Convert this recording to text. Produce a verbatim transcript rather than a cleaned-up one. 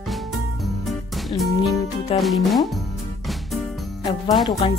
نیم توته لیمو و روغن.